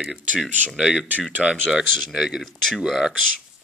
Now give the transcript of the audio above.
Negative 2. So negative 2 times x is negative 2x.